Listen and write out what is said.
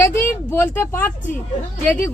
যদি বলতে পারছি, যদি।